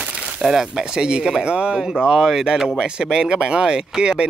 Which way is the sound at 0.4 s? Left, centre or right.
Centre.